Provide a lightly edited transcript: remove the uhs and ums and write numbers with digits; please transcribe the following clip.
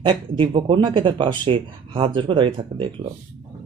এক দিব্যকন্যাকে তার পাশে হাত জোড় করে দাঁড়িয়ে থাকতে দেখল।